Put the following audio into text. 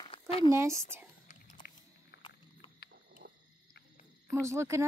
Bird nest. I was looking